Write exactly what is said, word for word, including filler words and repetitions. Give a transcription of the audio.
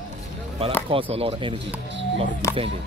But that calls for a lot of energy, a lot of defending.